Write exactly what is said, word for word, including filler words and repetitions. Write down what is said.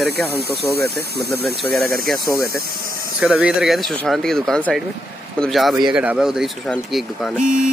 करके हम तो सो गए थे, मतलब लंच वगैरह करके सो गए थे। उसके बाद अभी इधर गए थे सुशांत की दुकान साइड में, मतलब जहाँ भैया का ढाबा है उधर ही सुशांत की एक दुकान है।